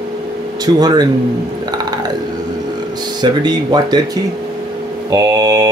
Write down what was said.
270 watt dead key.